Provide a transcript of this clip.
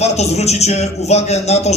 Warto zwrócić uwagę na to,